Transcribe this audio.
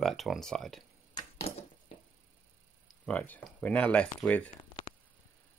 That to one side. Right, we're now left with